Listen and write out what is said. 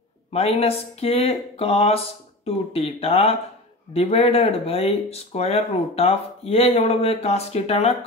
Minus k cos 2 theta divided by square root of a எவ்வளவு? Cos டீட்டானா.